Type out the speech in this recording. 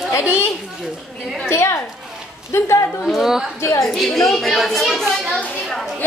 Ready? JR. Dun ka, dun. JR. You know?